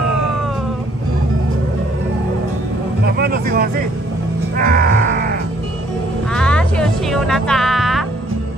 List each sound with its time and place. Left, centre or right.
3.2 s speech: right
4.6 s music: right
6.3 s music: centre